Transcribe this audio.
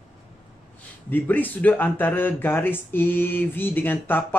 Diberi sudut antara garis AV dengan tapak.